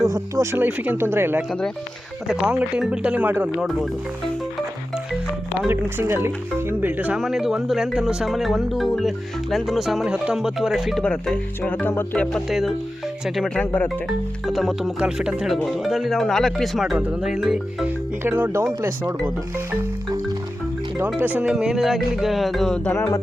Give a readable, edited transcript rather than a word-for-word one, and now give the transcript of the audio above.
10 ವರ್ಷ ಲೈಫಿಗೆ ಏನು ತೊಂದರೆ ಇಲ್ಲ. ಯಾಕಂದರೆ ಮತ್ತು ಕಾಂಕ್ರೀಟ್ ಇನ್ಬಿಲ್ಟಲ್ಲಿ ಮಾಡಿರೋದು ನೋಡ್ಬೋದು. Concrete ಮಿಕ್ಸಿಂಗಲ್ಲಿ inbuilt. ಸಾಮಾನ್ಯ ಇದು ಒಂದು ಲೆಂತನ್ನು ಸಾಮಾನ್ಯ 19.5 ಫೀಟ್ ಬರುತ್ತೆ. 19 75 ಸೆಂಟಿಮೀಟ್ರ್ ಹಂಗೆ ಬರುತ್ತೆ. 19.75 ಫೀಟ್ ಅಂತ ಹೇಳ್ಬೋದು. ಅದರಲ್ಲಿ ನಾವು ನಾಲ್ಕು ಪೀಸ್ ಮಾಡಿರುವಂಥದ್ದು. ಅಂದರೆ ಇಲ್ಲಿ ಈ ಕಡೆ ನೋಡಿ, ಡೌನ್ ಪ್ಲೇಸ್ ನೋಡ್ಬೋದು. ಡೌನ್ ಪ್ಲೇಸಲ್ಲಿ ಮೇನ್ ಆಗಿ ಅದು ದನ ಮತ್ತು.